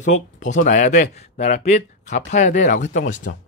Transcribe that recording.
계속 벗어나야 돼. 나라 빚 갚아야 돼. 라고 했던 것이죠.